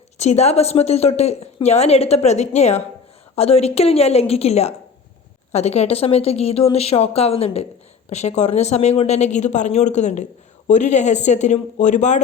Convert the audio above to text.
ചിതാഭസ്മത്തിൽ തൊട്ട് ഞാൻ എടുത്ത പ്രതിജ്ഞയാ, അതൊരിക്കലും ഞാൻ ലംഘിക്കില്ല. അത് കേട്ട സമയത്ത് ഗീതു ഒന്ന് ഷോക്കാവുന്നുണ്ട്. പക്ഷേ കുറഞ്ഞ സമയം കൊണ്ട് തന്നെ ഗീതു പറഞ്ഞു കൊടുക്കുന്നുണ്ട്, ഒരു രഹസ്യത്തിനും ഒരുപാട്.